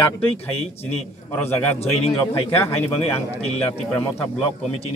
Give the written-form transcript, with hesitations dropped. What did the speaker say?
Daktwi khai chini oro jaga joining rok phaikha, haini bagwi ang Killa Tipra Motha Block Committee.